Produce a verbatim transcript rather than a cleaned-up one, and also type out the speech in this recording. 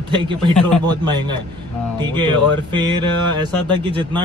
है कि पेट्रोल बहुत महंगा है। ठीक है, हाँ, वो तो है। और फिर ऐसा था कि जितना।